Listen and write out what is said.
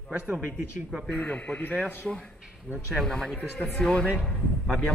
Questo è un 25 aprile un po' diverso, non c'è una manifestazione, ma abbiamo